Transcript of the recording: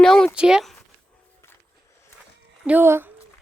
નવું જ છે. જુઓ.